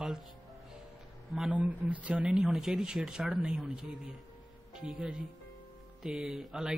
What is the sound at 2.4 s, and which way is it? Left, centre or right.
Speech, centre.